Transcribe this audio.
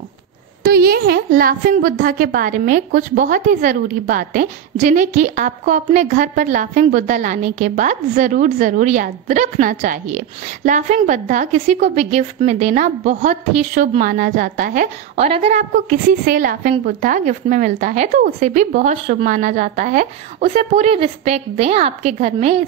तो ये हैं लाफिंग बुद्धा के बारे में कुछ बहुत ही ज़रूरी बातें जिन्हें कि आपको अपने घर पर लाफिंग बुद्धा लाने के बाद ज़रूर ज़रूर याद रखना चाहिए। लाफिंग बुद्धा किसी को भी गिफ्ट में देना बहुत ही शुभ माना जाता है और अगर आपको किसी से लाफिंग बुद्धा गिफ्ट में मिलता है तो उसे भी बहुत शुभ माना जाता है। उसे पूरी रिस्पेक्ट दें। आपके घर में।